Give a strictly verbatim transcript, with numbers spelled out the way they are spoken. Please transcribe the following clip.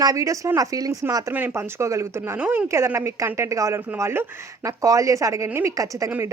నా వీడియోస్లో నా ఫీలింగ్స్ మాత్రమే నేను పంచుకోగలుగుతున్నాను. ఇంకేదన్నా మీకు కంటెంట్ కావాలనుకున్న వాళ్ళు నాకు కాల్ చేసి అడగండి, మీకు ఖచ్చితంగా మీ.